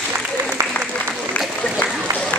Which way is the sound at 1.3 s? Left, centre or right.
Centre.